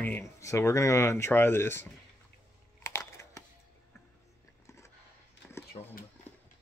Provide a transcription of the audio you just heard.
So we're gonna go ahead and try this.